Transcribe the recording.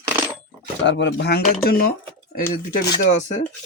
তারপরে ভাঙ্গার জন্য এই যে দুটা বিট দেওয়া আছে।